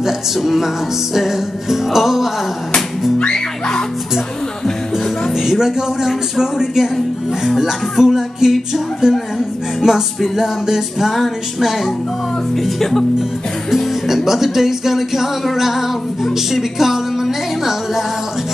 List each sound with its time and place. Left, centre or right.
0.0 s music: centre
3.2 s music: left
5.3 s music: centre
12.6 s speech: centre
13.7 s music: centre